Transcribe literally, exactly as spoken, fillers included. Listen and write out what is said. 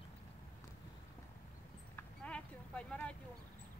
Mehetünk, vagy maradjunk?